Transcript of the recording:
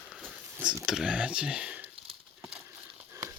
Це третій.